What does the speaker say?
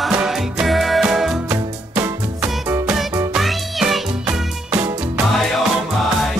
My girl. Said goodbye. My oh my.